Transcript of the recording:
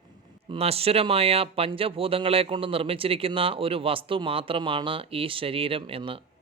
നശ്വരമായ പഞ്ചഭൂതങ്ങളെ കൊണ്ട് നിർമ്മിച്ചിരിക്കുന്ന ഒരു വസ്തു മാത്രമാണ് ഈ ശരീരം എന്ന്.